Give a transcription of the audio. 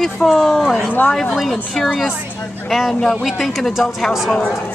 Playful and lively and curious, and we think an adult household.